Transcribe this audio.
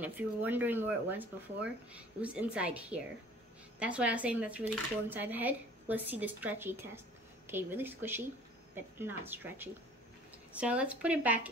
If you were wondering where it was before, it was inside here. That's what I was saying, that's really cool inside the head. Let's see the stretchy test. Okay, really squishy, but not stretchy. So let's put it back.